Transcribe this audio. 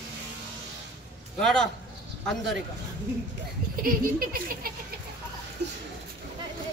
गाडा अंदर का.